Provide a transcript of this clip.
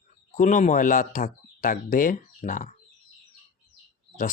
কোনো ময়লা থাকবে না।